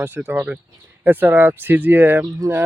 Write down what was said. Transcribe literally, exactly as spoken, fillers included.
অনুষ্ঠিত হবে। এছাড়া সিজিএ।